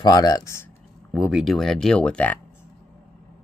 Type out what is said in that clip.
Products. We'll be doing a deal with that.